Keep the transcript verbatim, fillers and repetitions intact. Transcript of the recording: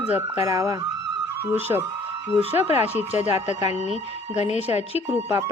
जप करावा. वृषभ. वृषभ राशीच्या जातकांनी गणेशाची कृपा.